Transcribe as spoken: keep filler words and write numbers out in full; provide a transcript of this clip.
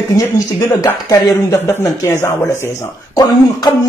Ñëpp ñi ci gën a gàtt carrière yu ñu def def nañ quinze ans wala seize ans. Kon ñun xam.